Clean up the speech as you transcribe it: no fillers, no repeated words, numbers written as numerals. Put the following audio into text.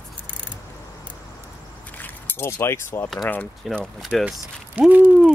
The whole bike's flopping around, you know, like this. Woo!